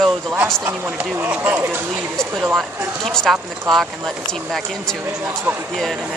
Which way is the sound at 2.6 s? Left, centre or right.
Centre.